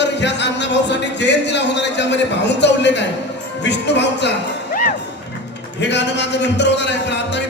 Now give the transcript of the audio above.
ह्या अण्णाभाऊसाठी जयंतीला होणार आहे, ज्यामध्ये भाऊंचा उल्लेख आहे, विष्णू भाऊंचा. हे गाणं माझं नंतर होणार आहे, पण आता मी.